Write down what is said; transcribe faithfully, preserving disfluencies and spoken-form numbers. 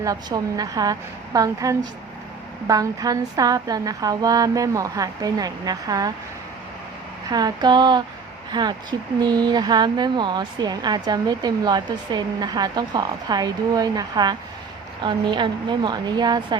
รับชมนะคะ บางท่าน บางท่านทราบแล้วนะคะว่าแม่หมอหายไปไหนนะคะ ค่ะก็หากคลิปนี้นะคะ แม่หมอเสียงอาจจะไม่เต็มร้อยเปอร์เซ็นต์นะคะ ต้องขออภัยด้วยนะคะ ตอนนี้แม่หมออนุญาตใส่